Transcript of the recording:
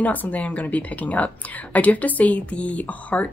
Not something I'm going to be picking up. I do have to say the heart